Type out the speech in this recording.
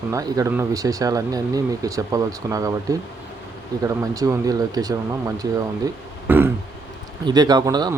ఇక్కడ ఉన్న విశేషాలన్నీ మీకు చెప్పదలుచుకున్నా కాబట్టి ఇక్కడ మంచిగా ఉంది, లొకేషన్ మంచిగా ఉంది. ఇదే కాకుండా.